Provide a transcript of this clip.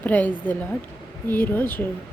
Praise the Lord. ఈరోజు.